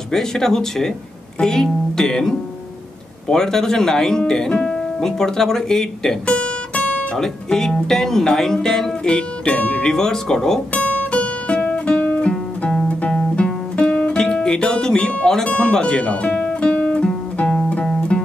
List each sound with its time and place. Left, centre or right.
0.1 s speech: centre
6.3 s guitar: left
7.2 s speech: centre; by 9.8 s left
9.8 s speech: centre
10.7 s guitar: left
13.1 s music: centre
15.4 s guitar: centre